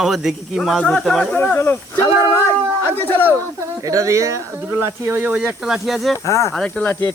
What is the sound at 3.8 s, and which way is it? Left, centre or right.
Speech, right.